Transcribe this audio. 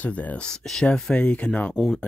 To this, Chefé can not only